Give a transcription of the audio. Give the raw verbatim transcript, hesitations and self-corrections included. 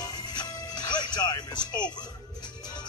Playtime is over.